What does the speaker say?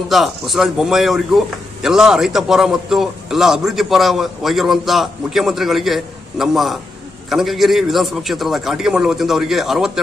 ಬಸವರಾಜ ಬೊಮ್ಮಾಯಿ ಅವರಿಗೂ ಎಲ್ಲ ರೈತ ಪರ ಮತ್ತು ಎಲ್ಲ ಅಭಿವೃದ್ಧಿ ಪರವಾಗಿರುವಂತಹ ಮುಖ್ಯಮಂತ್ರಿಗಳಿಗೆ ನಮ್ಮ ಕನಕಗಿರಿ ವಿಧಾನಸಭಾ ಕ್ಷೇತ್ರದ ಕಾರಟಗಿ ಮಂಡಲ ವತಿಯಿಂದ ಅವರಿಗೆ 62.